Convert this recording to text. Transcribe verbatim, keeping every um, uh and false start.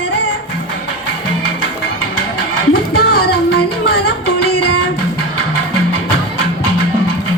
முத்தாரம்மன் மனம் குளிர.